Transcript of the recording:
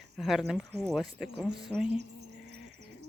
Гарним хвостиком своїм.